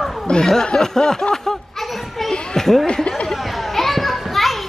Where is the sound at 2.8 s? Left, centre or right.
Left.